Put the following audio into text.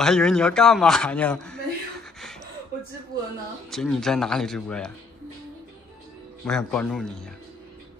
我还以为你要干嘛呢？没有，我直播呢。姐，你在哪里直播呀？我想关注你一下。